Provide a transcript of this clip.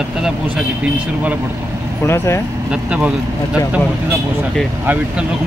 दत्ताचा पोशाख आहे, 300 रुपयाला पडतो. कुणाचा आहे? दत्त भगत. दत्त मूर्तीचा पोशाख. हा विठ्ठल.